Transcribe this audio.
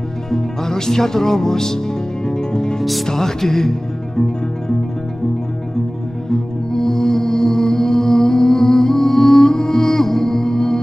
Αρρώστια τρόμος, στάχτη.